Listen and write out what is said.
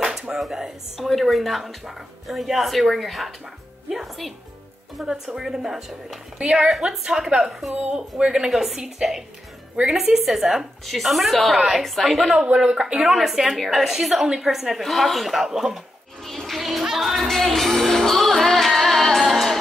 Tomorrow, guys. Oh my god, you're wearing that one tomorrow. Yeah. So you're wearing your hat tomorrow. Yeah. Same. Oh my god, so we're gonna match every day. Let's talk about who we're gonna go see today. We're gonna see SZA. She's I'm gonna cry. so excited. I'm gonna literally cry. You don't understand. She's the only person I've been talking about.